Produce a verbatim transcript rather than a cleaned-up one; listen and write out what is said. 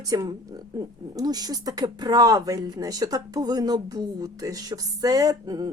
Потім, ну, щось таке правильне, що так повинно бути, що все.